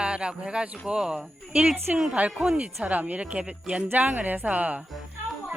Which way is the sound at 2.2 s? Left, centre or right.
Right.